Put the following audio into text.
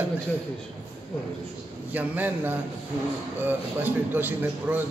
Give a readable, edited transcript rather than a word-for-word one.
Εξ αρχής. Για μένα που, εν πάση περιπτώσει, είμαι πρόεδρος.